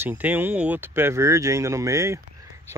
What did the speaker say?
Assim, tem um ou outro pé verde ainda no meio. Só